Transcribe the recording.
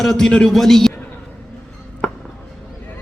താരത്തിനൊരു വലിയ.